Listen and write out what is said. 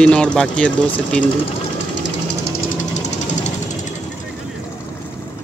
दिन और बाकी है, 2 से 3 दिन।